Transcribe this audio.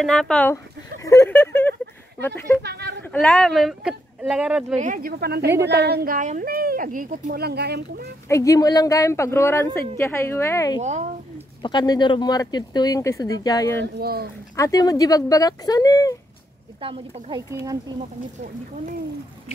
Apaw. Ala, may lagarad mo. Eh, di pa panantay mo lang gayam na eh. Agikot mo lang gayam ko ma. Ay, di mo lang gayam pagroran sa highway. Wow. Baka ninurumuart yung tuwing kaysa di Giant. Wow. Ate mo di bagbagak san eh. Ita mo di pag-hikingan ti mo kami po. Di ko na eh.